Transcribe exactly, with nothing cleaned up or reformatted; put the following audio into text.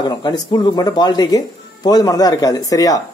ஆகணும். கண்டிப்பா school book மட்டும் பாலிட்டிக்கு போதுமானதா இருக்காது, சரியா?